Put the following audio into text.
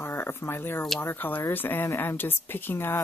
Of my Lyra watercolors, and I'm just picking up.